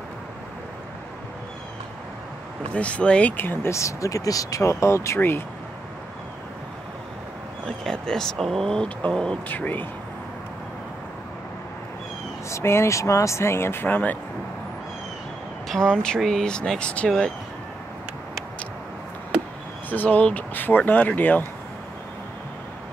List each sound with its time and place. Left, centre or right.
2.7 s speech: centre
3.7 s speech: left
7.6 s speech: centre
9.5 s speech: left
12.4 s speech: left
15.7 s speech: centre
19.9 s speech: left